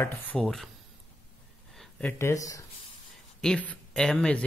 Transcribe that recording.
Part 4. It is if m is